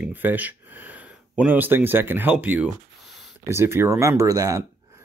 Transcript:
Fish. One of those things that can help you is if you remember that.